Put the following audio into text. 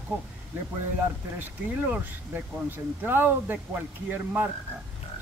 Le puede dar 3 kilos de concentrado de cualquier marca.